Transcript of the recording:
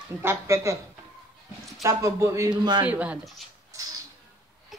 Tappete. Tappa boɓiiru ma. Fiiɓaade.